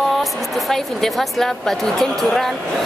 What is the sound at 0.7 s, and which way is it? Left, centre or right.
Speech, centre.